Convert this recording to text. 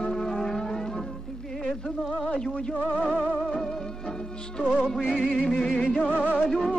Ведь знаю я, что вы меня любите.